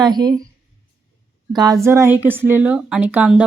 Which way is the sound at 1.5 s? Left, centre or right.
Centre.